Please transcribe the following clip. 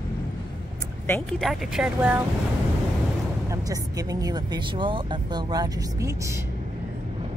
Thank you, Dr. Treadwell. I'm just giving you a visual of Will Rogers Beach.